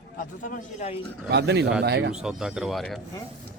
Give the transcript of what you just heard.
ادھ تاں میں لائی۔ ودھ نہیں لاؤندا ہیگا۔ راجو سودا کروا رہیا۔